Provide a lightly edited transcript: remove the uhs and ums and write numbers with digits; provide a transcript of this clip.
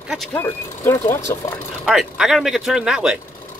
Got you covered. Don't have to walk so far. All right, I got to make a turn that way.